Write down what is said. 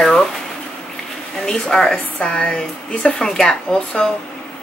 And these are a size, these are from Gap also.